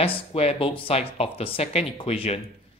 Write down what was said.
Let's square both sides of the second equation.